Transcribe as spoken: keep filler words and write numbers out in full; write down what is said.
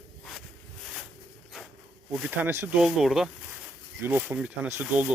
O bir tanesi doldu orada. Julop'un bir tanesi doldu.